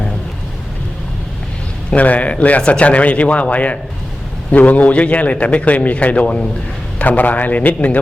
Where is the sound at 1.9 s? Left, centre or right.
Left.